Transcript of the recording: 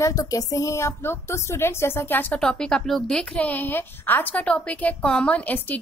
तो कैसे हैं आप लोग? तो स्टूडेंट्स, जैसा कि आज का टॉपिक आप लोग देख रहे हैं, आज का टॉपिक है कॉमन STD।